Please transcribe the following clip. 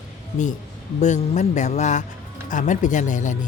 นี่เบิ่งมันแบบว่า มันเป็นจั่งใดล่ะนี่